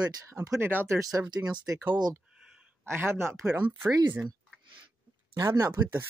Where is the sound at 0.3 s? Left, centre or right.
Right.